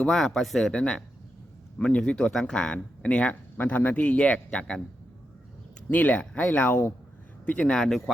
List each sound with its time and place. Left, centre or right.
0.1 s a man's voice: centre
5.9 s a man's voice: left
7.8 s speech: centre